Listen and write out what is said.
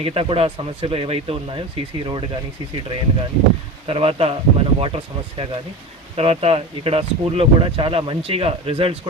మిగతా కూడా సమస్యలు ఏవైతే ఉన్నాయో సీసీ రోడ్ కానీ, సీసీ డ్రైన్ కానీ, తర్వాత మన వాటర్ సమస్య కానీ, తర్వాత ఇక్కడ స్కూల్లో కూడా చాలా మంచిగా రిజల్ట్స్.